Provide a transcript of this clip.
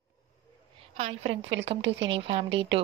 Hi friends, welcome to Cine Family 2.